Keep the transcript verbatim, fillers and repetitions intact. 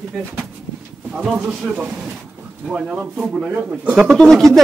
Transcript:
Теперь. А нам же это, Ваня, а нам трубы наверх накидать. Да потом накидай.